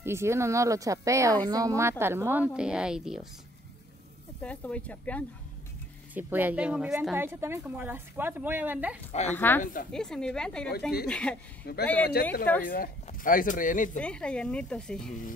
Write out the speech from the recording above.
Y si uno no lo chapea o no mata al monte, ay Dios. Todo esto voy chapeando. Sí, pues ya tengo mi venta hecha también, como a las 4 voy a vender. Ajá. Hice mi venta y la tengo. Me presta machete, lo voy a ayudar. Ah, hizo rellenito. Sí, rellenito, sí.